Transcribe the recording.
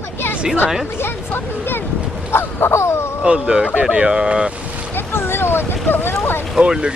Sea lions. Again, slap him again. Oh. Oh, look, there they are. Get the little one, get the little one. Oh, look.